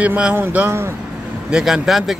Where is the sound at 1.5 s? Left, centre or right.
Centre.